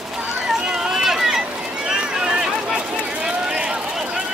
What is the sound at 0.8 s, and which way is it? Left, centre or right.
Run, centre.